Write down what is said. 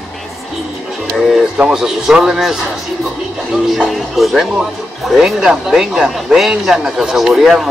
Estamos a sus órdenes y pues vengan, vengan, vengan a saborearnos.